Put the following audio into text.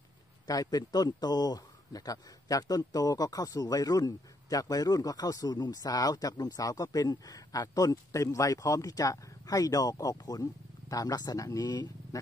กลายเป็นต้นโตนะครับจากต้นโตก็เข้าสู่วัยรุ่นจากวัยรุ่นก็เข้าสู่หนุ่มสาวจากหนุ่มสาวก็เป็น ต้นเต็มวัยพร้อมที่จะให้ดอกออกผลตามลักษณะนี้นะ